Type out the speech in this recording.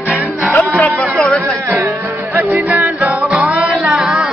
Namhlanje. Bathina lobola.